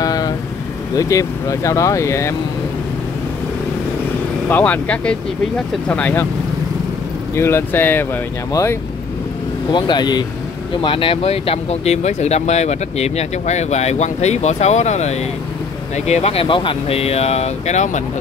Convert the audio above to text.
gửi chim, rồi sau đó thì em bảo hành các cái chi phí phát sinh sau này ha, như lên xe về nhà mới có vấn đề gì. Nhưng mà anh em với chăm con chim với sự đam mê và trách nhiệm nha, chứ không phải về quăng thí bỏ xó đó rồi này kia bắt em bảo hành thì cái đó mình thực.